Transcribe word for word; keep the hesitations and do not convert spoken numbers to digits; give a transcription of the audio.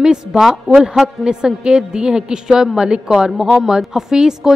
मिसबाह उल हक ने संकेत दिए हैं कि शोएब मलिक और मोहम्मद हफीज को।